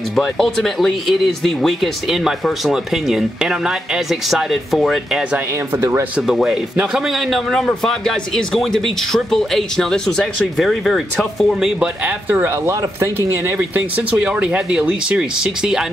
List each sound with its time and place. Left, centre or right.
0.1 s speech: centre
5.8 s speech: right
6.1 s speech: centre
11.8 s speech: right
12.6 s speech: right
13.6 s speech: right; by 15.8 s centre